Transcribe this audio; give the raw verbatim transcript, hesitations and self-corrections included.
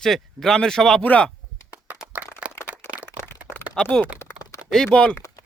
গ্রামের সব আপুরা। আপু, এই বল।